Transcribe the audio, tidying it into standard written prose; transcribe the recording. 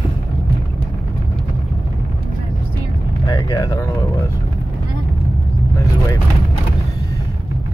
I guess. I don't know what it was. I just waved.